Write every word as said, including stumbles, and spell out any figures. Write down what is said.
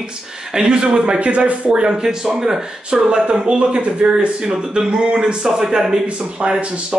And use it with my kids. I have four young kids, so I'm gonna sort of let them, we'll look into various, you know, the, the moon and stuff like that, and maybe some planets and stars.